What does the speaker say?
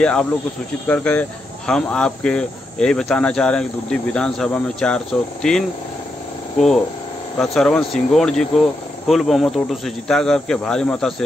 आप लोग को सूचित करके हम आपके यही बताना चाह रहे हैं कि दुद्धी विधानसभा में 403 को सरवन सिंह गोंड जी को फुल बहुमत वोटों से जिता करके भारी मात्रा से।